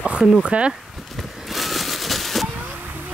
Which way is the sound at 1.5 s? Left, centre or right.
Centre.